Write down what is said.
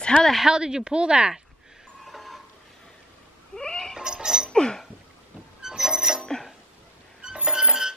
How the hell did you pull that?